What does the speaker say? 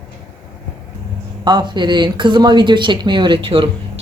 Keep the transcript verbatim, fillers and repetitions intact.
Aferin. Kızıma video çekmeyi öğretiyorum.